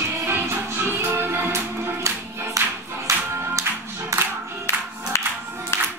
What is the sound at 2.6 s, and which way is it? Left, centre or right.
Clapping, right.